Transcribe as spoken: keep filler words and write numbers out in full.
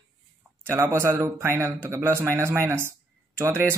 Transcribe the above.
ચાલો, આપો સાદુરૂપ ફાઇનલ. તો કે plus minus minus ચોત્રીસ.